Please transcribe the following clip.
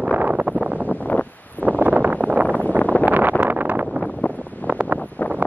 (no speech)